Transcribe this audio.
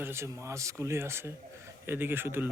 যে মাছগুলি আছে এদিকে শুধু।